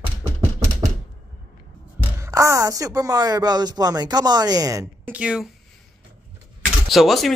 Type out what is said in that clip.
Ah, Super Mario Brothers Plumbing, come on in. Thank you. So what seems